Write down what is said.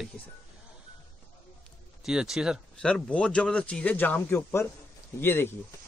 देखिए सर, चीज अच्छी है सर। सर बहुत जबरदस्त चीज है जाम के ऊपर। ये देखिए।